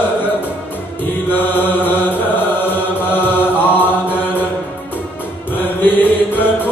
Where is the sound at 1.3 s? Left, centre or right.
Left.